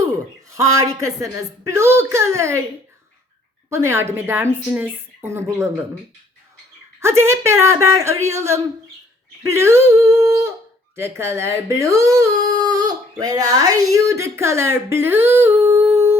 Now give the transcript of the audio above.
Harikasınız. Blue color. Bana yardım eder misiniz? Onu bulalım. Hadi hep beraber arayalım. Blue. The color blue. Where are you, the color blue?